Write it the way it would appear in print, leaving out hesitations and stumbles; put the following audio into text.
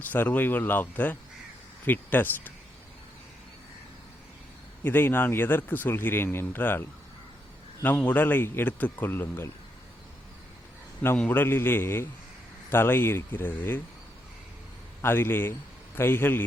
Survival of the fittest. இதை நான் எதற்கு சொல்கிறேன் என்றால், நம் உடலை எடுத்துக்கொள்ளுங்கள். நம் உடலிலே தலை இருக்கிறது, அதிலே கைகள்.